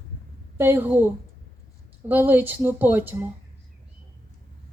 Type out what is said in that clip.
Тайгу, величну потьму.